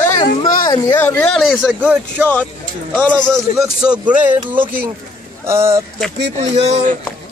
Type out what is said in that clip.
Hey man, yeah, really, it's a good shot. All of us look so great looking. The people here.